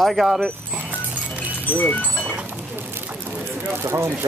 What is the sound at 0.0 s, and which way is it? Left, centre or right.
Speech, centre.